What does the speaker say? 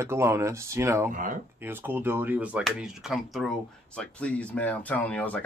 Mikalonis, you know. Right. He was a cool dude. He was like, I need you to come through. It's like, please, man, I'm telling you. I was like,